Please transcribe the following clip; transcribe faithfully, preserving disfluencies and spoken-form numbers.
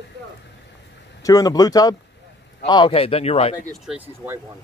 Two in the blue tub? Oh, okay, then you're right. How big is Tracy's white one?